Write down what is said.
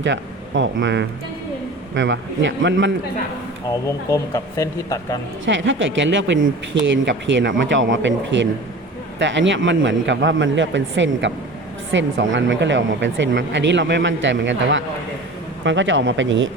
จะออกมา ไหมวะเนี่ยมัน อ๋อวงกลมกับเส้นที่ตัดกัน ใช่ ถ้าเกิดแกเลือกเป็น plane กับ plane อ่ะ มันจะออกมาเป็น plane แต่อันเนี้ยมันเหมือนกับว่ามันเลือกเป็นเส้นกับเส้นสองอันมันก็เลยออกมาเป็นเส้นมั้ง อันนี้เราไม่มั่นใจเหมือนกันแต่ว่า มันก็จะออกมาเป็นอย่างนี้